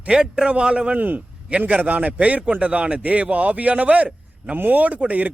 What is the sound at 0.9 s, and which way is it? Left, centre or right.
Speech, right.